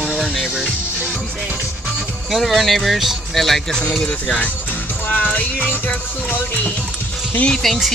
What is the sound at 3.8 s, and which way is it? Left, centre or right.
Speech, left.